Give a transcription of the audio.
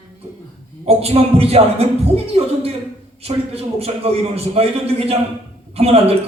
억지만 부리지 않으면 본인이 여전도회 설립해서 목사님과 의논해서 나 여전도 회장 하면 안 될까?